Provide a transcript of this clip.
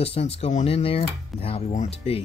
Distance going in there and how we want it to be.